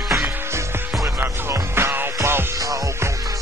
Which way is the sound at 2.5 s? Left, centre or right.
Right.